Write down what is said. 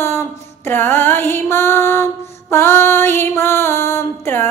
त्राहि मां पाहि मां।